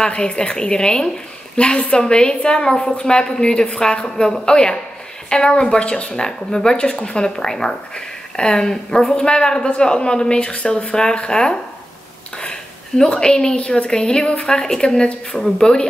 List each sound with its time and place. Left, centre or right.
0.0 s a woman's voice: centre
12.9 s a woman's voice: centre